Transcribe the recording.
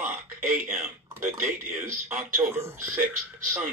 A.M. The date is October 6th, Sunday.